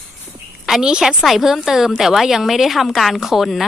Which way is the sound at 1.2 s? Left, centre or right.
Centre.